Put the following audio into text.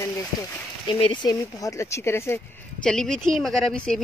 Waste है। ये मेरी सेमी बहुत अच्छी तरह से चली भी थी, मगर अभी सेमी।